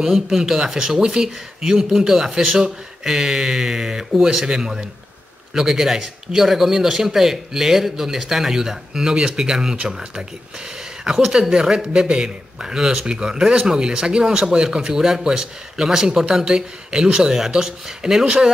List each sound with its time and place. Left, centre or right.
0.0 s speech: centre
11.2 s speech: centre
11.5 s a man's voice: centre